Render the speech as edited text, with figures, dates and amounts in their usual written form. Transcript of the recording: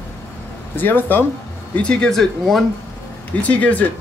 Does he have a thumb? ET gives it one, ET gives it